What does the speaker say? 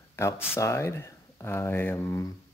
Outside. I am